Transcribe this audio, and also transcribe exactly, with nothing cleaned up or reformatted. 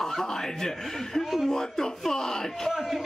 What the fuck?